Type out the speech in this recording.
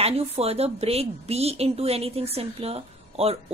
Can you further break B into anything simpler or